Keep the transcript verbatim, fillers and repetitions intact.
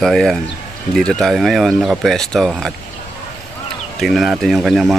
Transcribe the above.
So ayan, dito tayo ngayon nakapwesto at tingnan natin yung kanyang mga